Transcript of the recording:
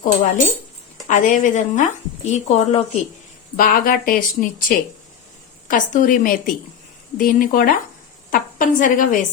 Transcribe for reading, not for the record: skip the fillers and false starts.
వేసుకోవాలి. అదేవిధంగా ఈ కూరలోకి బాగా టేస్ట్నిచ్చే కస్తూరి మేతి దీన్ని కూడా తప్పనిసరిగా.